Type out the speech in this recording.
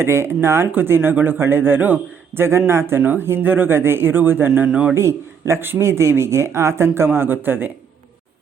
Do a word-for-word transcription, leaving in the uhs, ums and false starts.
ನಾಲ್ಕು ದಿನಗಳು ಕಳೆದರೂ ಜಗನ್ನಾಥನು ಹಿಂದಿರುಗದೆ ಇರುವುದನ್ನು ನೋಡಿ ಲಕ್ಷ್ಮೀದೇವಿಗೆ ಆತಂಕವಾಗುತ್ತದೆ.